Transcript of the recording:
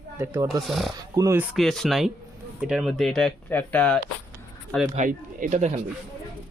দেখতে পারতেছেন কোনো স্ক্র্যাচ নাই এটার মধ্যে। এটা একটা, আরে ভাই এটা দেখেন ভাই।